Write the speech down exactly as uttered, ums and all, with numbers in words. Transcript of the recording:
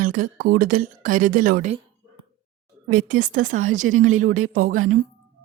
നിങ്ങൾക്ക് കൂടുതൽ കരുതലോടെ വ്യത്യസ്ത സാഹചര്യങ്ങളിലൂടെ പോകാനും.